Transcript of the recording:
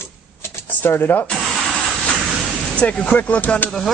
Start it up. Take a quick look under the hood.